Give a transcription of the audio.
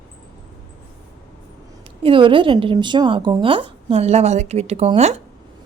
இது ஒரு 2 நிமிஷம் ஆகுங்க. நல்லா வதக்கி விட்டுக்கோங்க.